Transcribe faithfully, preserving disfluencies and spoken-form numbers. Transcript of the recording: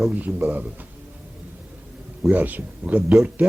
Kalkırsın beraber. Uyarsın. Fakat dörtte.